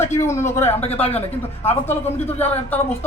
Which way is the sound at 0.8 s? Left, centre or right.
Left.